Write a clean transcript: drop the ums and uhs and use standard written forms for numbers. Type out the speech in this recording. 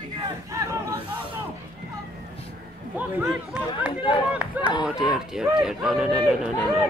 Oh dear, dear, dear. No, no, no, no, no, no, no.